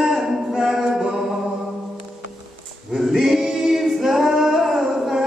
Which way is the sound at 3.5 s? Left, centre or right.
Centre.